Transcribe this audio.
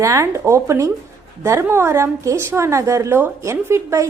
Grand opening Dharmavaram కేశవనగర్లో ఎన్ఫిట్ by.